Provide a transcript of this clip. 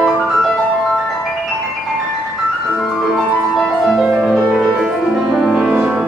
(no speech)